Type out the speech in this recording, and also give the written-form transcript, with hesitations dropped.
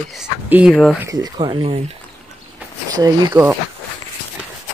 Either, because it's quite annoying. So you got.